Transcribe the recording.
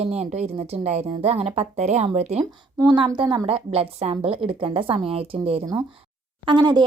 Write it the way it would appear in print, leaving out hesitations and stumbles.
തന്നെയാണ് കേട്ടോ ഇരുന്നിട്ടുണ്ടായിരുന്നത്. അങ്ങനെ 10:30 ആകുമ്പോഴത്തേനും മൂന്നാമത്തെ നമ്മുടെ ബ്ലഡ് സാമ്പിൾ എടുക്കേണ്ട സമയമായിട്ടുണ്ടായിരുന്നു. അങ്ങനെ അതേ.